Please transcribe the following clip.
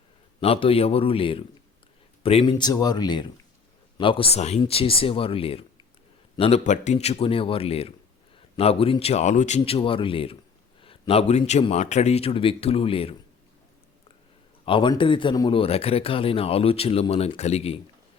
నాతో ఎవరూ లేరు, ప్రేమించేవారు లేరు, నాకు సహాయం చేసేవారు లేరు, నన్ను పట్టించుకునేవారు లేరు, నా గురించి ఆలోచించేవారు లేరు, నా గురించి మాట్లాడేటుడు వ్యక్తులు లేరు. ఆ ఒంటరితనములో రకరకాలైన ఆలోచనలు మనం కలిగి.